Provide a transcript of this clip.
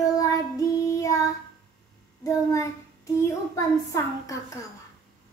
Dia dengan tiupan sangkakala.